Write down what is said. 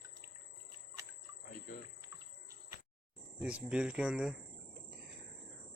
इस bill के अंदर।